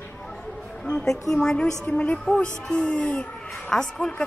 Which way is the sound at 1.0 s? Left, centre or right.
Centre.